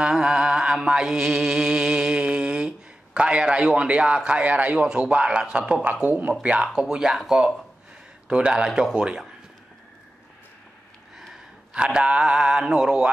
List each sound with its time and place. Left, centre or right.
0.0 s mantra: centre
3.2 s a man's voice: centre
4.8 s mantra: centre
6.0 s a man's voice: right
6.4 s mantra: centre
8.3 s mantra: centre
8.6 s mantra: centre
11.1 s gasp: centre
11.7 s mantra: centre